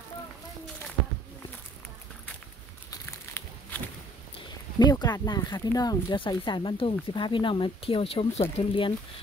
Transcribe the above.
มีโอกาสหน้าค่ะพี่น้อง เดี๋ยวสาวอีสานบ้านทุ่งสิพาพี่น้องมาเที่ยวชมสวนทุเรียน